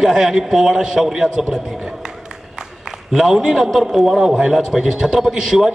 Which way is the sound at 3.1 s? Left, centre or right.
Centre.